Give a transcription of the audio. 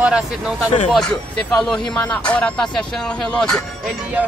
Hora cê não tá no pódio. Cê falou rima na hora, tá se achando um relógio. Ele é o